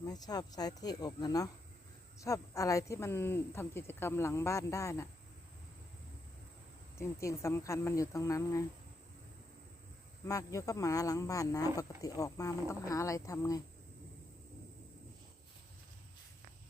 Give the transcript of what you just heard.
ไม่ชอบใช้ที่อบนะเนาะ ชอบอะไรที่มันทำกิจกรรมหลังบ้านได้น่ะ จริงๆสำคัญมันอยู่ตรงนั้นไง มักอยู่กับหมาหลังบ้านนะ ปกติออกมามันต้องหาอะไรทำไง